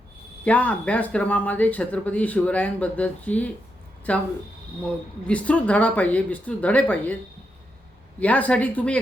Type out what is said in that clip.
त्या अभ्यासक्रमामध्ये छत्रपती शिवरायांबद्दलची विस्तृत धडा पाहिजे, विस्तृत धडे पाहिजेत. यासाठी तुम्ही.